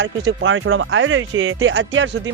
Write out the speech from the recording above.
Cusec પાણી છોડવામાં આવી રહ્યું છે. તે અત્યાર સુધી.